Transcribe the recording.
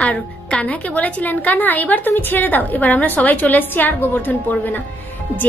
আর কানহাকে বলেছিলেন, কানহা এবার তুমি ছেড়ে দাও, এবার আমরা সবাই চলে এসেছি, আর গোবর্ধন পড়বে না। যে